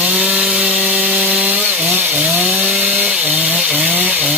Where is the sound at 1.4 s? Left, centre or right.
Right.